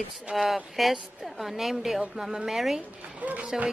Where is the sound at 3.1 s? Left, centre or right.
Right.